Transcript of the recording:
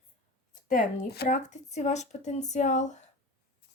В темній практиці ваш потенціал.